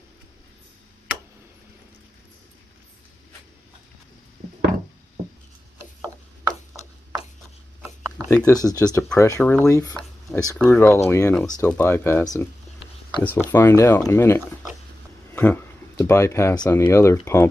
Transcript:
I think this is just a pressure relief. I screwed it all the way in, it was still bypassing. Guess we'll find out in a minute. Huh. The bypass on the other pump.